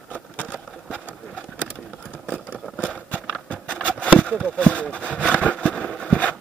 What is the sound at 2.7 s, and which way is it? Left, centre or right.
Horse, centre.